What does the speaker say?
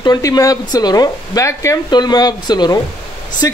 20 mega pixel வரும். Back game 12 mega pixel வரும். 6.